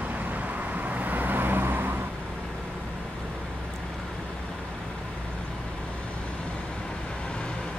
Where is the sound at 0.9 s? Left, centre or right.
Right.